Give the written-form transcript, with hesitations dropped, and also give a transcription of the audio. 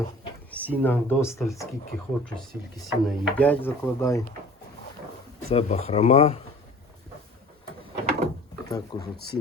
Сіна вдосталь, скільки хочуть, стільки сіна їдять, закладай. Це бахрома. Також от сіно.